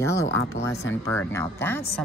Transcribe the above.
Yellow opalescent bird. Now that's